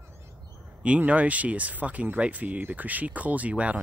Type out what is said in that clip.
You know she is fucking great for you because she calls you out on